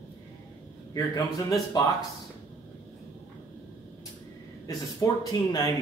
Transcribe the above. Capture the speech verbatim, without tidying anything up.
Here it comes in this box. This is fourteen ninety.